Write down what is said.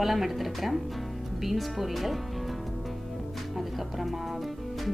அப்பளம் எடுத்திருக்கிறேன், பீன்ஸ் பொரியல், அதுக்கப்புறமா.